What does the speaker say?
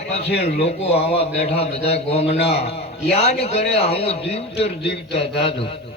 પછી લોકો આવા બેઠા બધા ગોમના યાદ કરે, હું જીવતર જીવતા દાદુ.